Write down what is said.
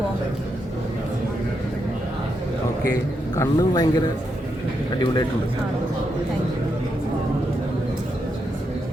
Okay, കണ്ണ് ഭയങ്കര അടിപൊളിയായിട്ടുണ്ട്. Thank you.